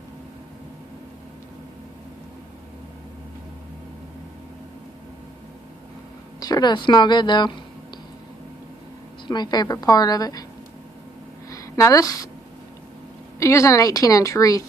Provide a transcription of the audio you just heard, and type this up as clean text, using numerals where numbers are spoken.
Sure does smell good though. It's my favorite part of it. Now this, using an 18-inch wreath,